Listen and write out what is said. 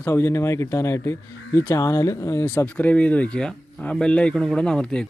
സൗജന്യമായി കിട്ടാനായിട്ട് ഈ ചാനൽ സബ്സ്ക്രൈബ് ചെയ്ത് വയ്ക്കുക. ആ ബെല്ലൈക്കണും കൂടെ ഒന്ന് അമർത്തിയേക്കുക.